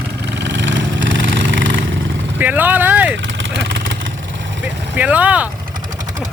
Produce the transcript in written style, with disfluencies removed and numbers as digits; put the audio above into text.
เปลี่ยนล้อเลย เปลี่ยนล้อ